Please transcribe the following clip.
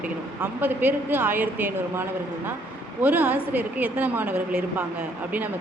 50 பேருக்கு 1500 மாணவர்கள்னால் ஒரு ஆசிரியருக்கு எத்தனை மாணவர்கள் இருப்பாங்க அப்படின்னு நம்ம.